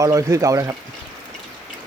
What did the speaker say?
อร่อยคือเก่านะครับ